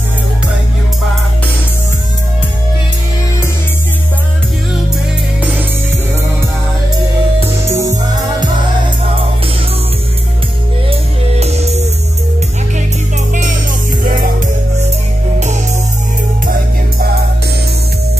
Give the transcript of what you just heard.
Still thinking about you. Thinking about you, baby. Girl, I can't keep my mind off you. Yeah. I can't keep my mind off you, girl. I went to sleep and woke up still thinking about you.